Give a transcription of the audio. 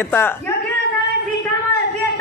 Yo quiero saber si estamos de fiesta.